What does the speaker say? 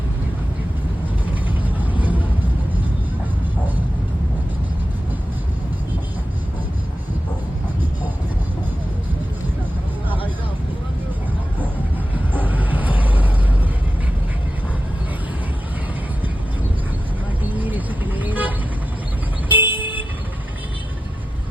Mati ni.